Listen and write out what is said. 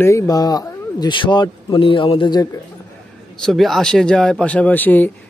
নেই, বা যে শর্ট মানে আমাদের যে ছবি আসে যায়, পাশাপাশি।